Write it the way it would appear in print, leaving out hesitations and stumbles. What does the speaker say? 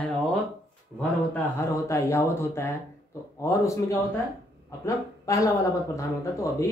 है और वर होता है, हर होता है, यावत होता है, तो और उसमें क्या होता है, अपना पहला वाला पद प्रधान होता है। तो अभी।